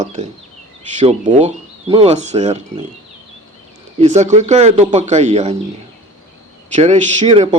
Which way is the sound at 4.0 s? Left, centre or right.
Centre.